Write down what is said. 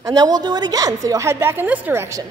And then we'll do it again, so you'll head back in this direction.